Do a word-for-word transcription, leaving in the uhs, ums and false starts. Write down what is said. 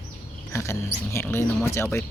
หากันแห้งๆเลยน้องมอสจะเอาไป